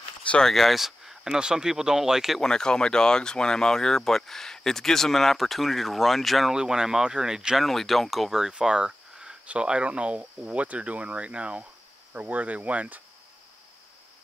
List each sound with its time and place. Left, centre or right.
0.4 s speech: centre
2.4 s speech: centre
6.5 s speech: centre
7.6 s speech: centre
8.4 s speech: centre; by 13.0 s right